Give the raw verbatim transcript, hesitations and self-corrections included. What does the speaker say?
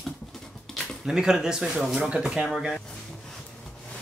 Let me cut it this way so we don't cut the camera, guys.